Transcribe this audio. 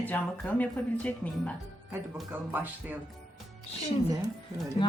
Bakalım yapabilecek miyim ben? Hadi bakalım başlayalım. Şimdi böyle.